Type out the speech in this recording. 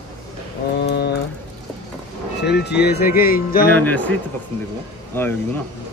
제일 뒤에 세 개 인정. 아니, 스위트 박스인데 그거? 아, 여기구나.